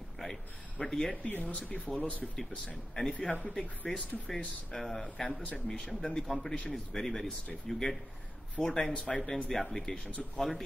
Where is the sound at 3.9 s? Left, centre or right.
Centre.